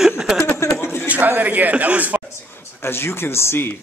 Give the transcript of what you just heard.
Try that again. That was fun. As you can see.